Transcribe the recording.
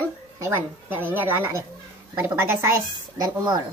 Haiwan. Tengok ni, ini adalah anak dia. Pada pelbagai saiz dan umur.